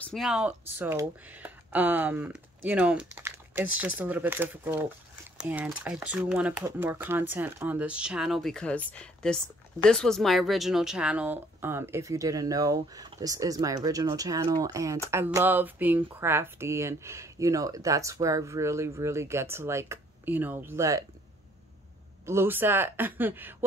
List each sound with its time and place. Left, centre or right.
0.0 s a woman's voice: centre
22.2 s a woman's voice: centre